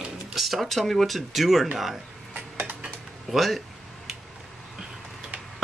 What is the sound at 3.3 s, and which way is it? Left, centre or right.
Speech, centre.